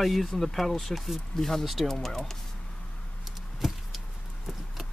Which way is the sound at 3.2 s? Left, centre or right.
Centre.